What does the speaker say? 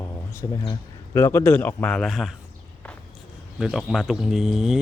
ใช่ไหมฮะ แล้วเราก็เดินออกมาแล้วฮะ เดินออกมาตรงนี้